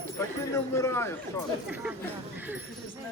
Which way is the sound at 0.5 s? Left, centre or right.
Centre.